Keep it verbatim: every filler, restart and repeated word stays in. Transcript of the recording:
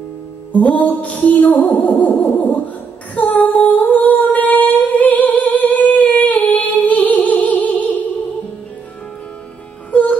沖のかもめに。